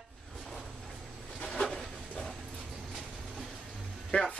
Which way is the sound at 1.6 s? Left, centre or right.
Centre.